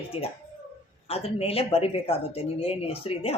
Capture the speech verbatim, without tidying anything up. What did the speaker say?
ಇರ್ತೀರ, ಅದ್ರ ಮೇಲೆ ಬರಿಬೇಕಾಗುತ್ತೆ. ನೀವೇನು ಹೆಸರಿದೆ.